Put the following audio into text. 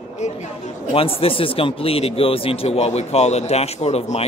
Once this is complete, it goes into what we call a dashboard of My